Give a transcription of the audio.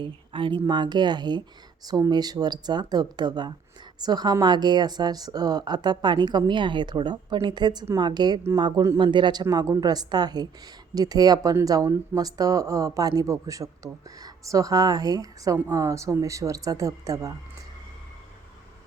आणि मागे आहे सोमेश्वरचा धबधबा. सो हा मागे असा, आता पाणी कमी आहे थोडं, पण इथेच मागून मंदिराच्या मागून रस्ता आहे जिथे आपण जाऊन मस्त पाणी बघू शकतो. सो हा आहे सोमेश्वरचा धबधबा.